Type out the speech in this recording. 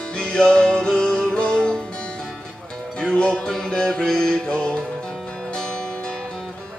The other road, you opened every door.